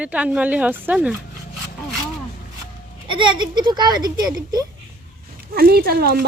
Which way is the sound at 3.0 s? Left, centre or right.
Right.